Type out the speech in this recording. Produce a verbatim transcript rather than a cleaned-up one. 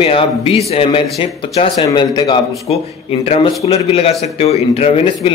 आप बीस M L से पचास एम एल तक आप उसको इंट्रामस्कुलर भी लगा सकते हो, इंट्रावेनस भी।